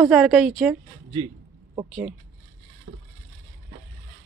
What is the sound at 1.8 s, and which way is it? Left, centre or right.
Speech, centre.